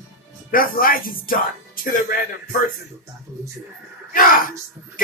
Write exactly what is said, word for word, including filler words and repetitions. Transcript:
That's what I just done to the random person. Ah!